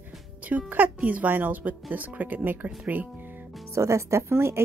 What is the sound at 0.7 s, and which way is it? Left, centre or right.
Speech, right.